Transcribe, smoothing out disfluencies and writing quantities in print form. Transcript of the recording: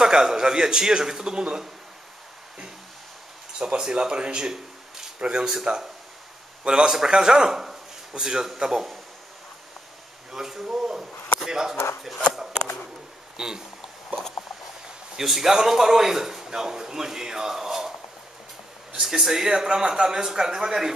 Casa. Já vi a tia, já vi todo mundo lá. Só passei lá pra gente, pra ver onde você tá. Vou levar você pra casa já ou não? Ou seja, tá bom? Eu acho que eu vou, sei lá se vou fechar essa porra, eu vou. Bom. E o cigarro não parou ainda? Não, tô fumandinho, ó. Diz que esse aí é pra matar mesmo o cara devagarinho.